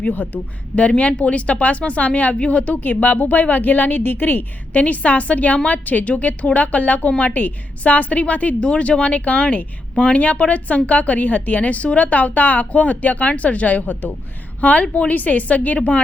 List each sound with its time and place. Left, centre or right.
0.8 s a woman's voice: left
4.7 s speech: left
8.6 s speech: left